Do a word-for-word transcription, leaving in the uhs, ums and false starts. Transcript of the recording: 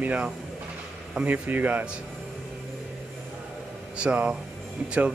You know, I'm here for you guys. So until